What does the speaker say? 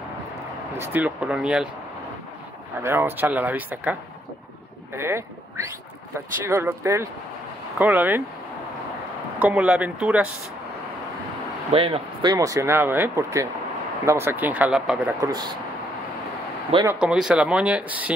El estilo colonial. A ver, vamos a echarle la vista acá. ¿Eh? Está chido el hotel. ¿Cómo la ven? Como la aventuras. Bueno, estoy emocionado, ¿eh? Porque andamos aquí en Xalapa, Veracruz. Bueno, como dice la Moñe,